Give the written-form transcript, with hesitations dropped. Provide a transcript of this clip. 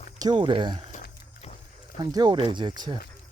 겨울에, 한겨울에 이제 채.